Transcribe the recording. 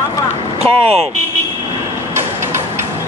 Come.